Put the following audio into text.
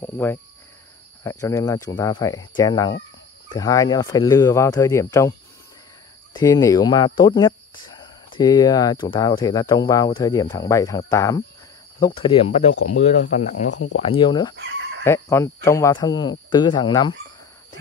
Cũng vậy. Đấy, cho nên là chúng ta phải che nắng. Thứ hai nữa là phải lựa vào thời điểm trồng. Thì nếu mà tốt nhất thì chúng ta có thể là trồng vào thời điểm tháng 7, tháng 8, lúc thời điểm bắt đầu có mưa rồi và nắng nó không quá nhiều nữa. Đấy, còn trồng vào tháng 4, tháng 5.